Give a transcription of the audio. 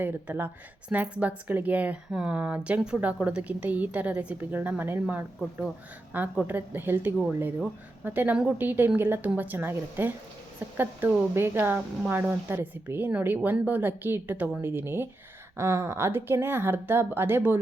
ಇರುತ್ತಲ್ಲ, snacks ಬಾಕ್ಸ್ಗಳಿಗೆ junk food ಹಾಕ್ಕೊಡೋದಕ್ಕಿಂತ ಈ ಥರ ರೆಸಿಪಿಗಳನ್ನ ಮನೇಲಿ ಮಾಡಿಕೊಟ್ಟು ಹಾಕ್ಕೊಟ್ರೆ ಹೆಲ್ತಿಗೂ ಒಳ್ಳೆಯದು. ಮತ್ತು ನಮಗೂ ಟೀ ಟೈಮ್ಗೆಲ್ಲ ತುಂಬ ಚೆನ್ನಾಗಿರುತ್ತೆ. ಸಖತ್ತು ಬೇಗ ಮಾಡುವಂಥ ರೆಸಿಪಿ ನೋಡಿ. ಒಂದು ಬೌಲ್ ಅಕ್ಕಿ ಹಿಟ್ಟು ತೊಗೊಂಡಿದ್ದೀನಿ. ಅದಕ್ಕೇ ಅರ್ಧ ಅದೇ ಬೌಲ್.